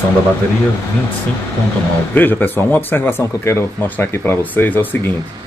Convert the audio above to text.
Da bateria 25.9. Veja, pessoal, uma observação que eu quero mostrar aqui para vocês é o seguinte.